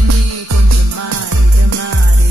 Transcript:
நீ கொஞ்சம் மாறிட மாறிட.